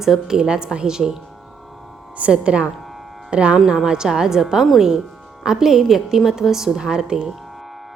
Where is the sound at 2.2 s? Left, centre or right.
Right.